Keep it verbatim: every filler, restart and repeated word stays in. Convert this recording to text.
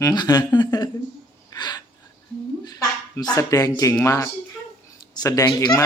ไป แสดงเก่งมาก แสดงเก่งมาก